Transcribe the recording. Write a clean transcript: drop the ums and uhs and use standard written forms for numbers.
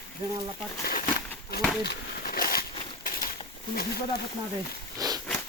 যেন আল্লাহ পাক আমাদের কোনো বিপদ আপদ না দেয়।